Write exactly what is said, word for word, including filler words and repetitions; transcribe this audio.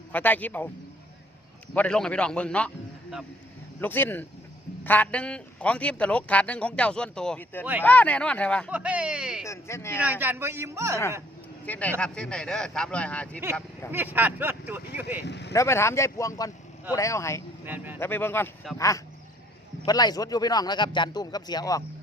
ขอใต้คลิปเอาบ่ได้ลงให้พี่น้องเบิ่งเนาะ ครับ ลูกสิ้นถาดหนึ่งของทีมตลกถาดหนึ่งของเจ้าส่วนตัว พี่เติ้ล โอ้ย ว้าแน่นอนใช่ปะ โอ้ย เติ้ลเส้นแน่ พี่น้องจันบ่อิ่มบ่ เส้นไหนครับเส้นไหนเด้อสามร้อยห้าสิบครับ มีขาดรถตัวอยู่เว้ย เดี๋ยวไปถามยายพวงก่อนผู้ใดเอาให้ แม่นๆ เดี๋ยวไปเบิ่งก่อน ครับ อ่ะเพิ่นไล่สดอยู่พี่น้องนะครับจานตุ้มกับเสียออก